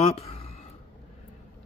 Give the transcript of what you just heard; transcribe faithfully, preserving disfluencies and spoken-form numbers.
Up.